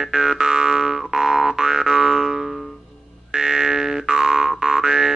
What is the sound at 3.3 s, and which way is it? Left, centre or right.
Music, centre.